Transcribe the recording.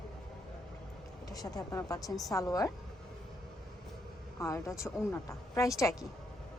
এটার সাথে আপনারা পাচ্ছেন সালোয়ার, আর এটা হচ্ছে ওড়নাটা। প্রাইসটা কি?